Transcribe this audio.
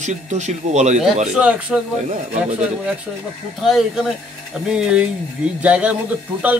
প্রসিদ্ধ শিল্প বলা যেতে পারে। 100 একবার, তাই না? 100 একবার, 100 একবার। কোথায় এখানে আপনি এই জায়গার মধ্যে টোটাল।